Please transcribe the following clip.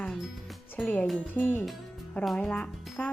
าง เฉลี่ยอยู่ที่ร้อยละ